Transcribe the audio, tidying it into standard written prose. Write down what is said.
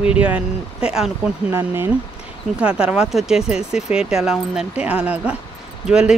Video అంటే అనుకుంటున్నాను నేను. ఇంకా తర్వాత వచ్చేసేసి ఫేట్ ఎలా ఉందంటే అలాగా జ్యువెలరీ.